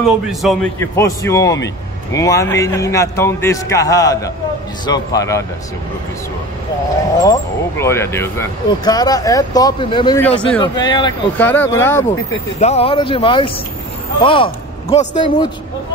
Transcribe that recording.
Lobisomem que fosse homem, uma menina tão descarrada, desamparada, seu professor. Ó. Oh, glória a Deus, né? O cara é top mesmo, hein, Miguelzinho? O cara é brabo. Da hora demais. Ó, gostei muito.